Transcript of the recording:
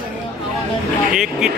एक की।